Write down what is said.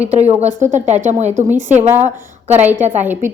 पवित्र योग असतो, तर त्याच्यामुळे तुम्ही सेवा करायच्याच आहे.